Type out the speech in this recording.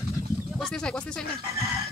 What's this like? What's this like?